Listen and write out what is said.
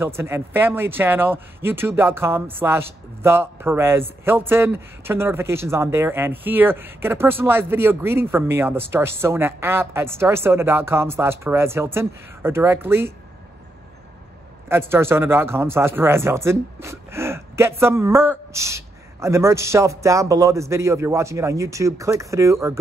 Hilton and Family Channel, youtube.com/theperezhilton. Turn the notifications on there and here. Get a personalized video greeting from me on the Starsona app at starsona.com/perezhilton or directly at starsona.com/perezhilton. Get some merch on the merch shelf down below this video. If you're watching it on YouTube, click through or